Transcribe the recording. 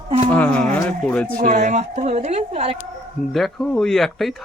হ্যাঁ, পড়েছে। গোড়ায় মারতে হবে, দেখেছো? আর দেখো, ওই একটাই।